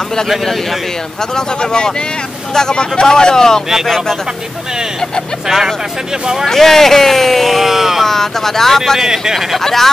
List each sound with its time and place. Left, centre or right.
1.3 s speech: left
6.4 s speech: centre
7.6 s speech: centre
8.0 s speech: centre
9.0 s speech: centre
9.6 s speech: centre